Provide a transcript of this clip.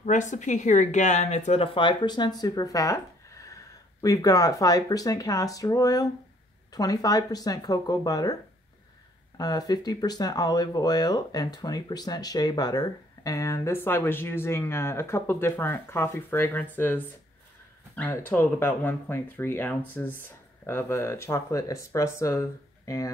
Recipe here again, it's at a 5% superfat. We've got 5% castor oil, 25% cocoa butter, 50% olive oil, and 20% shea butter. And this I was using a couple different coffee fragrances. It totaled about 1.3 ounces of a chocolate espresso and